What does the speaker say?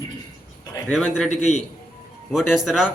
రేవంత్ రెడ్డికి ఓటేస్తారా?